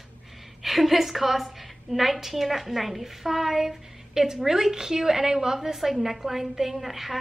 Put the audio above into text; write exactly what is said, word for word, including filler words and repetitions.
And this cost nineteen ninety-five. It's really cute, and I love this like neckline thing that has.